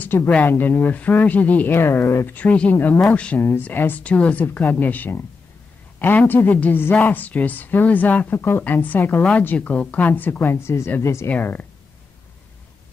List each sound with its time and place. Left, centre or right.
0.0 s a sound: left
0.3 s speech: left
1.8 s speech: left
2.2 s speech: centre
3.3 s speech: left
11.2 s speech: centre